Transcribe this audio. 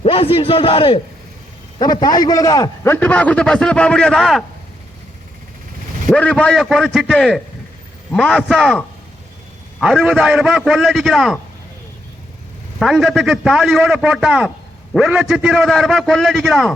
ஓசின்னு சொல்றாரு. நம்ம தாய் குலக 2 ரூபாய் கொடுத்து பஸ்ல போக முடியாதா? 1 ரூபாயை குறைச்சிட்டு மாசம் 60,000 ரூபாய் கொள்ளடிக்கிறான். தங்கத்துக்கு தாலியோட போட்டா 1,20,000 ரூபாய் கொள்ளடிக்கிறான்.